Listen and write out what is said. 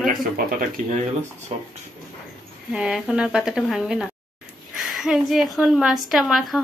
পাতাটা কি হয়ে গেল, সফট। হ্যাঁ, এখন আর পাতাটা ভাঙবে না। যে এখন মাছটা মাখা।